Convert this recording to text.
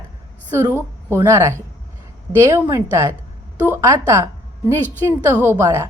सुरू होणार आहे. देव म्हणतात, तू आता निश्चिंत हो बाळा.